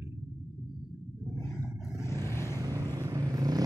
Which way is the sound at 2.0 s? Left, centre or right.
Left.